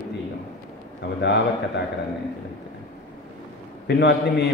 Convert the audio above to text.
තියෙනවා. කවදාවත් කතා කරන්නේ නැහැ කියලා හිතනවා. පින්වත්නි, මේ.